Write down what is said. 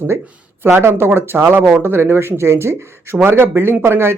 Flat అంతా కూడా చాలా బాగుంటుంది. రెనోవేషన్ చేయించి సుమారుగా బిల్డింగ్ పరంగా అయితే.